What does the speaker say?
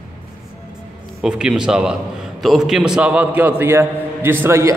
उफ़क़ी मसावात। तो उफ़क़ी मसावात क्या होती है? जिस तरह ये।